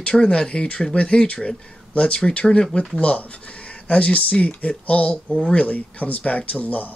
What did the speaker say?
Return that hatred with hatred. Let's return it with love. As you see, it all really comes back to love.